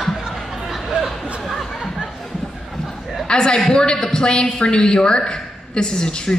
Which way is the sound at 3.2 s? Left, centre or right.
Left.